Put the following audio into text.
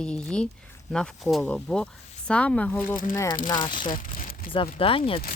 Її навколо. Бо саме головне наше завдання.